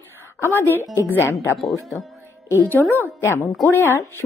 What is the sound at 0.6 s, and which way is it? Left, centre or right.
Speech, left.